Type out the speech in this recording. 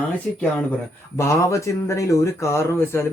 രാശിക്കാണ് പറയുന്നത്. ഭാവചിന്തനയിൽ ഒരു കാരണവശാലും.